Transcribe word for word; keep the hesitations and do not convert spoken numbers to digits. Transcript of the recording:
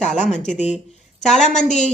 చాలా మంచిది. చాలామంది.